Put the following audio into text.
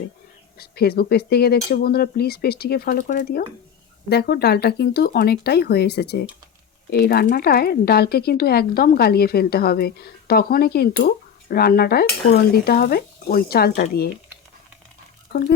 Facebook page থেকে দেখছো বন্ধুরা, প্লিজ পেজটিকে ফলো করে দিও। দেখো ডালটা কিন্তু অনেকটাই হয়ে এসেছে। এই রান্নাটায় ডালকে কিন্তু একদম গালিয়ে ফেলতে হবে, তখনই কিন্তু রান্নাটায় ফোড়ন দিতে হবে ওই চালতা দিয়ে। এখন।